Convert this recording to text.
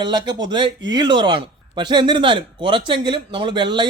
വെള്ളക്ക് പൊതുവെ ഈൽഡ് കുറവാണ്. പക്ഷേ എന്നിരുന്നാലും കുറച്ചെങ്കിലും നമ്മൾ വെള്ളയും